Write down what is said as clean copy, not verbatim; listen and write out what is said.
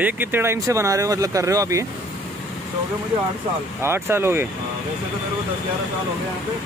ये कितने टाइम से बना रहे हो, मतलब कर रहे हो आप ये? तो हो गए मुझे 8 साल। 8 साल हो गए। हाँ, वैसे तो मेरे को 10-11 साल हो गए यहाँ पे।